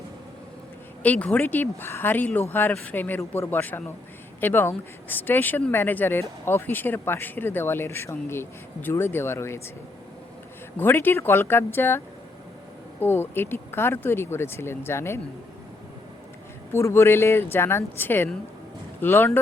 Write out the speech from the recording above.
এই ঘড়িটি ভারী লোহার ফ্রেমের উপর বসানো এবং স্টেশন ম্যানেজারের অফিসের পাশের দেওয়ালের সঙ্গে জুড়ে দেওয়া রয়েছে। ঘড়িটির কলকাবজা ও এটি কার তৈরি করেছিলেন জানেন? পূর্ব রেলের জানাচ্ছেন লন্ডন।